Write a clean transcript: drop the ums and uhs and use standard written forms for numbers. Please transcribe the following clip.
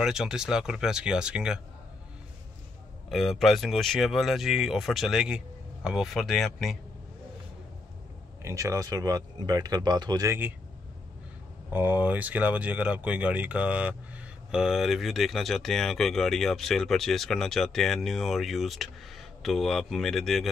34.5 लाख रुपए इसकी आस्किंग है। प्राइस निगोशिएबल है जी, ऑफ़र चलेगी, आप ऑफ़र दें अपनी, इंशाल्लाह उस पर बात बैठ कर बात हो जाएगी। और इसके अलावा जी अगर आप कोई गाड़ी का रिव्यू देखना चाहते हैं, कोई गाड़ी आप सेल परचेज़ करना चाहते हैं न्यू और यूज्ड, तो आप मेरे दिए गए।